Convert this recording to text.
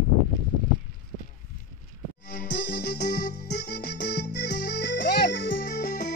(no speech)